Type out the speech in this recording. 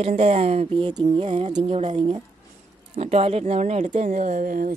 இருந்த பிஏ திங்கி, அதனால் திங்க விடாதீங்க. டாய்லெட் இருந்த உடனே எடுத்து அந்த.